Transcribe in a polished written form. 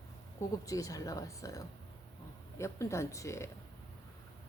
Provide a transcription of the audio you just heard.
고급지게 잘 나왔어요. 예쁜 단추예요.